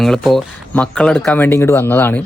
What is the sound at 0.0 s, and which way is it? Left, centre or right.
Speech, centre.